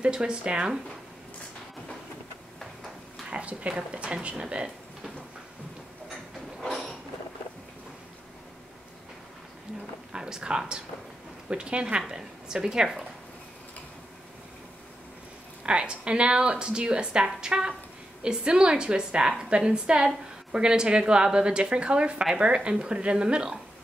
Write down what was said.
The twist down. I have to pick up the tension a bit. I was caught, which can happen, so be careful. All right, and now to do a stack trap is similar to a stack, but instead we're gonna take a glob of a different color fiber and put it in the middle.